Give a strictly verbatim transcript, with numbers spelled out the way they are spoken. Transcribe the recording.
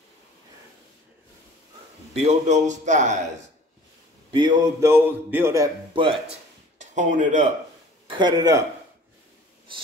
Build those thighs. Build those, build that butt. Tone it up. Cut it up.